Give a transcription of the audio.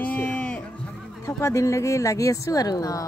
থকা দিন লাগি লাগি আছোঁ আৰু।